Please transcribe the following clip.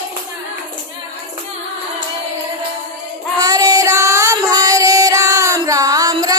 Hare Ram Ram.